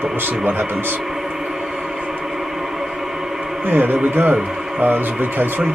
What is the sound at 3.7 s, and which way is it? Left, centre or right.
A man's voice, right.